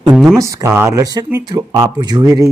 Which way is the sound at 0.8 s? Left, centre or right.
Right.